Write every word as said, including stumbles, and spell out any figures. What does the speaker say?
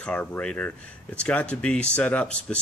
carburetor. It's got to be set up specifically.